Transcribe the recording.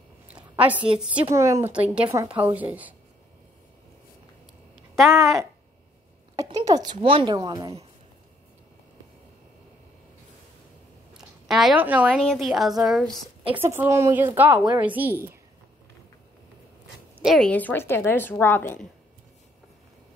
I see, it's Superman with like different poses. That, I think that's Wonder Woman. And I don't know any of the others, except for the one we just got. Where is he? There he is, right there. There's Robin.